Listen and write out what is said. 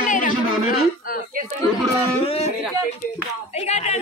Already ఇప్పుడు.